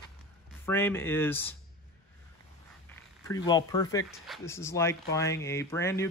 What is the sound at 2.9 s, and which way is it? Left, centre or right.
Speech, centre.